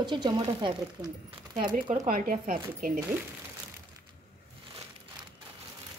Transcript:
వచ్చి జొమాటో ఫ్యాబ్రిక్ అండి. ఫ్యాబ్రిక్ కూడా quality of fabric అండి ఇది.